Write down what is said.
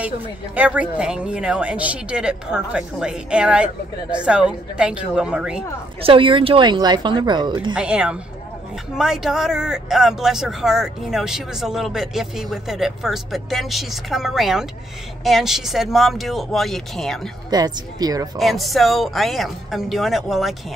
Everything, you know, and she did it perfectly. And so thank you, Wilmarie. So you're enjoying life on the road. I am. My daughter, bless her heart, you know, she was a little bit iffy with it at first, but then she's come around and she said, Mom, do it while you can. That's beautiful. And so I am. I'm doing it while I can.